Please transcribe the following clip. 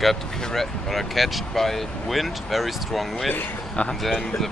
Got catched by wind, very strong wind, and then the